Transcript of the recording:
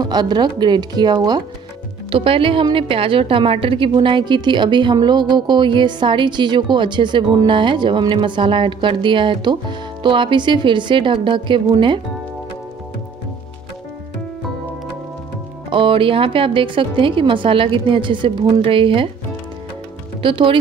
अदरक ग्रेट किया हुआ। तो पहले हमने प्याज और टमाटर की भुनाई की थी, अभी हम लोगों को ये सारी चीज़ों को अच्छे से भूनना है। जब हमने मसाला ऐड कर दिया है तो आप इसे फिर से ढक ढक के भूनें। और यहाँ पे आप देख सकते हैं कि मसाला कितने अच्छे से भून रही है। तो थोड़ी